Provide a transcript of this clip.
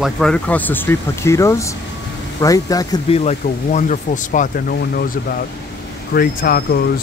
Like right across the street, Paquito's, right? That could be like a wonderful spot that no one knows about. Great tacos.